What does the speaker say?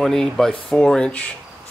20 by 4 inch.